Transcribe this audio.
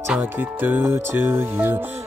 Talk it through to you.